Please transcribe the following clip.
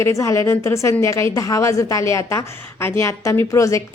झाल्यानंतर संध्याकाळी 10 वाजत आले आता आणि आत्ता मी प्रोजेक्ट.